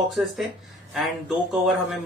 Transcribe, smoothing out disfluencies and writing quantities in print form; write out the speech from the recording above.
Boxes थे and दो cover हमें।